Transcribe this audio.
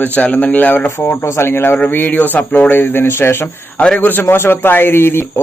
വെച്ചാൽ അല്ലെങ്കിൽ അവരുടെ ഫോട്ടോസ് അല്ലെങ്കിൽ അവരുടെ വീഡിയോസ് അപ്ലോഡ് ചെയ്തതിനു ശേഷം അവരെക്കുറിച്ച് മോശവത്തായ രീതി.